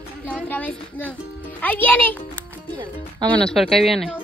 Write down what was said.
La otra vez no. ¡Ahí viene! Vámonos, porque ahí viene.